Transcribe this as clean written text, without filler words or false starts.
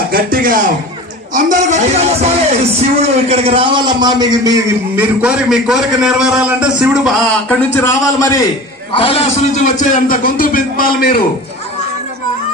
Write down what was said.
గట్టిగా అందరూ గట్టిగా చెప్పాలి. శివుడు ఇక్కడికి రావాలమ్మా. మీ కోరిక నెరవేరాలంటే శివుడు అక్కడి నుంచి రావాలి. మరి కైలాసం నుంచి వచ్చే అంత గొంతు పెంపాలి మీరు.